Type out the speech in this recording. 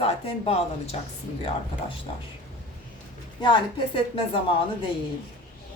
Zaten bağlanacaksın diyor arkadaşlar. Yani pes etme zamanı değil.